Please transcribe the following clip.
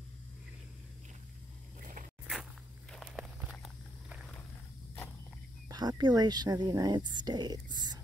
Population of the United States.